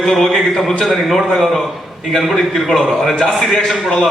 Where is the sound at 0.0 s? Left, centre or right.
Centre.